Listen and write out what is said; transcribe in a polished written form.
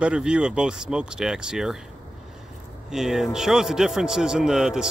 Better view of both smokestacks here, and shows the differences in the